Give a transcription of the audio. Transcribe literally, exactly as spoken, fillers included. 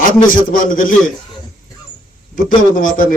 ಆರನೇ ಶತಮಾನದಲ್ಲಿ ಬುದ್ಧ ಒಂದು ಮಾತನ್ನು.